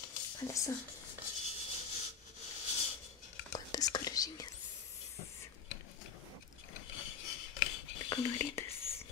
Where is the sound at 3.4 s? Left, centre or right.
Left.